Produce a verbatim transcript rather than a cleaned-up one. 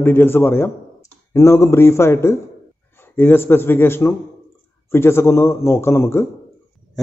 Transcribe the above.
Details പറയാം. ഇനി നമുക്ക് ബ്രീഫായിട്ട് ഇതിന്റെ സ്പെസിഫിക്കേഷനും ഫീച്ചേഴ്സൊക്കെ ഒന്ന് നോക്കാം നമുക്ക്.